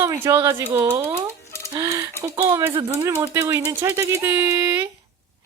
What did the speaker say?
좋아가지고 꼬꼬맘에서 눈을 못 떼고 있는 찰떡이들.